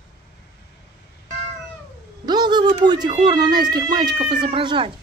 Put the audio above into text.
Долго вы будете хор нанайских мальчиков изображать?